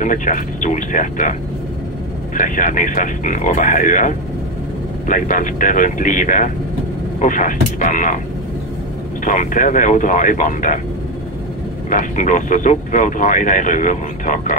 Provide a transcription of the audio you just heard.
Under hvert stolsete. Trekk redningsvesten over hodet. Legg beltet rundt livet og fest spenna. Stram til ved å dra i bandet. Vesten blåses opp ved å dra i de røde håndtaka.